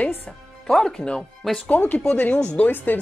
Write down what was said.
Claro que não. Mas como que poderiam os dois ter